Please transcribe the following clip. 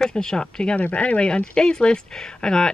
Christmas shop together. But anyway, on today's list, I got